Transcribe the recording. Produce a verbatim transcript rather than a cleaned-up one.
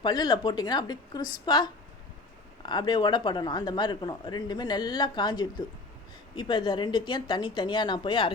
பல்லில் போட்டிங்கன்னா அப்படியே கிறிஸ்பாக அப்படியே உடப்படணும், அந்த மாதிரி இருக்கணும். ரெண்டுமே நல்லா காஞ்சிடுது. இப்போ இதை ரெண்டுத்தையும் தனித்தனியாக நான் போய் அரைச்சி.